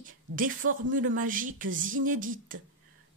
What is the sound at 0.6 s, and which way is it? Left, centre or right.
Speech, right.